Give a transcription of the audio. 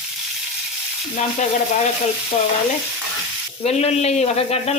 దాంతో కూడా బాగా కలుపుకోవాలి. వెల్లుల్లి ఒక గడ్డ.